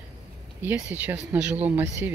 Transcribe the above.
Я сейчас на жилом массиве.